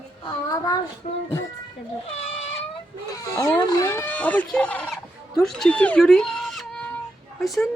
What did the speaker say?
Aa, ben şunu çok istedim. Aa ya. Aa bakayım. Dur çekil göreyim. Ay sen.